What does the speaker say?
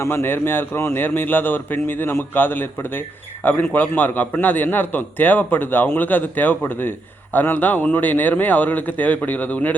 நம்ம நேர்மையாக இருக்கிறோம், நேர்மை இல்லாத ஒரு பெண் மீது நமக்கு காதல் ஏற்படுது அப்படின்னு குழப்பமாக இருக்கும். அப்படின்னா அது என்ன அர்த்தம்? தேவைப்படுது, அவங்களுக்கு அது தேவைப்படுது. அதனால தான் உன்னுடைய நேர்மை அவர்களுக்கு தேவைப்படுகிறது. உன்னுடைய.